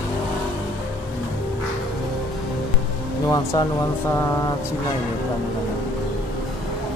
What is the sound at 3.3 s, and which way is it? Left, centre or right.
Speech, centre.